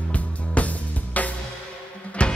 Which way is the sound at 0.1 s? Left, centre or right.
Left.